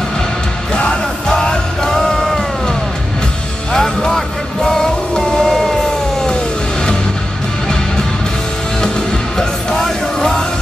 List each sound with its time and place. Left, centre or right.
0.7 s music: left; by 5.8 s centre
9.4 s music: centre